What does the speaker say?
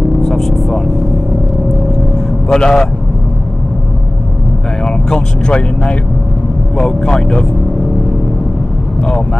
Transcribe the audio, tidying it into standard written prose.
Let's have some fun. But hang on, I'm concentrating now. Well, kind of. Oh man.